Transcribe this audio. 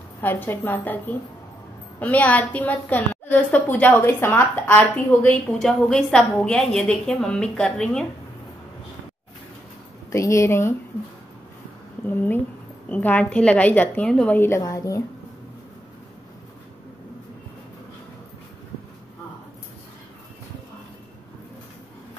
हर छठ माता की। मम्मी आरती मत करना। तो दोस्तों पूजा हो गई समाप्त, आरती हो गई, पूजा हो गई, सब हो गया। ये देखिए मम्मी कर रही हैं। तो ये रही मम्मी, गांठें लगाई जाती हैं तो वही लगा रही हैं।